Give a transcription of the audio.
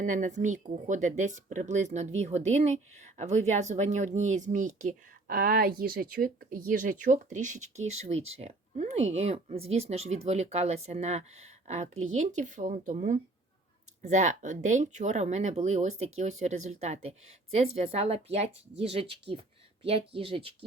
Мене на змійку уходить десь приблизно 2 години вив'язування однієї змійки, а їжачок трішечки швидше. Ну і, звісно ж, відволікалася на клієнтів, тому за день вчора у мене були ось такі ось результати. Це зв'язала 5 їжачків. 5 їжачків.